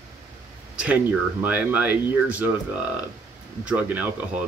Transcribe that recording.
tenure, my years of drug and alcohol.